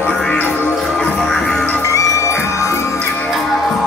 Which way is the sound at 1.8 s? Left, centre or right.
Left.